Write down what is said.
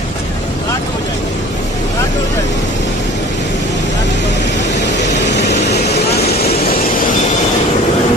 घाट हो जाएगा, घाट हो जाएगा।